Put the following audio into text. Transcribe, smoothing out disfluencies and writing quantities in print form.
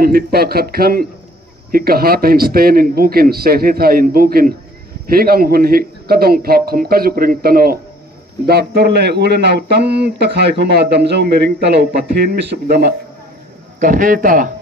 21 khan hi ka heart hin stent inbukin, sehri tha inbukin, hieng ang hun hi ka dong phak khom ka zuk ring ta naw. Doctor le u le nau tam tak hai khoma dam zo mi ring ta lo, Pathien mi sukdam a ka hriet a.